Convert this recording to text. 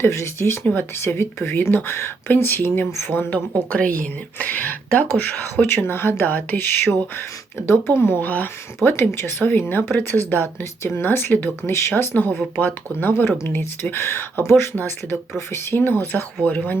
Вже здійснюватися відповідно Пенсійним фондом України. Також хочу нагадати, що допомога по тимчасовій непрацездатності внаслідок нещасного випадку на виробництві або ж внаслідок професійного захворювання.